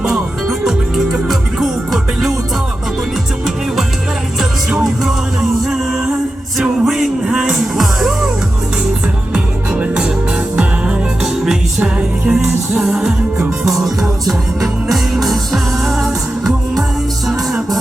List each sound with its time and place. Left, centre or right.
0.0 s music: centre
4.8 s music: centre
9.3 s music: centre
12.4 s music: centre